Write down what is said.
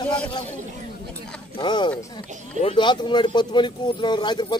2 வாரத்துக்கு முன்னாடி 10 மணிக்கு ஊத்துனாங்க, ராத்திரி 10.